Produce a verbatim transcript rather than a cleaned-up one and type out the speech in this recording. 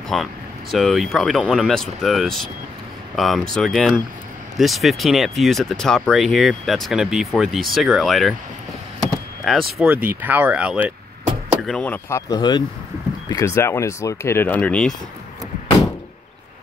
Pump. So you probably don't wanna mess with those. Um, so again, this fifteen amp fuse at the top right here, that's gonna be for the cigarette lighter. As for the power outlet, you're gonna wanna pop the hood because that one is located underneath.